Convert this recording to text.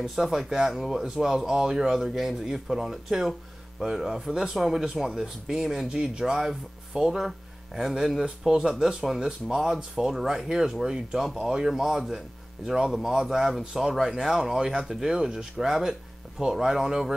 Stuff like that, and as well as all your other games that you've put on it too. But for this one, we just want this BeamNG Drive folder, and then this pulls up this one. This mods folder right here is where you dump all your mods in. These are all the mods I have installed right now, and all you have to do is just grab it and pull it right on over.